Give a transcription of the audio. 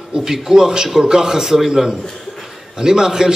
ופיקוח שכל כך חסרים לנו. אני מאחל.